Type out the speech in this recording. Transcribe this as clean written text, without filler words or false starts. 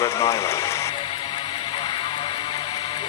Nyla.